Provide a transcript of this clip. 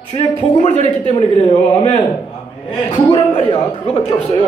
주의 복음을 전했기 때문에 그래요. 아멘. 아멘. 그거란 말이야. 그거밖에 없어요.